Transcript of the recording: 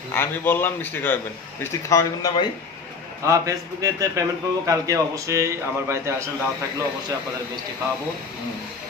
আমি বললাম মিষ্টি খাওয়াবেন, মিষ্টি খাওয়াবেন না ভাই? হ্যাঁ, ফেসবুকেতে পেমেন্ট করবো কালকে, অবশ্যই আমার বাড়িতে আসেন, দাওয়াত থাকলে অবশ্যই আপনাদের মিষ্টি খাওয়াবো।